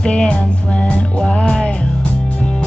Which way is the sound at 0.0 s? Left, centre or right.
Centre.